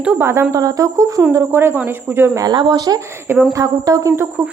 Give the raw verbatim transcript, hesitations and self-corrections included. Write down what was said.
বাদামতলাতেও খুব সুন্দর করে গণেশ পুজোর মেলা বসে এবং ঠাকুরটাও কিন্তু খুব।